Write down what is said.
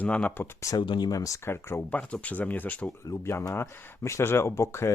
Znana pod pseudonimem Scarecrow, bardzo przeze mnie zresztą lubiana. Myślę, że obok